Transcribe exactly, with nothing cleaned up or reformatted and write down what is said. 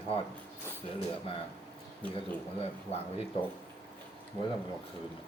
ทอดเหลือๆมา มีกระดูกมาด้วยวางไว้ที่โต๊ะ ไว้ตั้งแต่กลางคืน